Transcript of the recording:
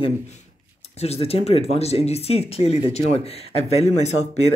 Him. So it's a temporary advantage, and you see it clearly that, you know what, I value myself